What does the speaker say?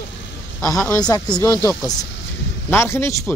Aha, 18 ga 19. Narxi nechi pul?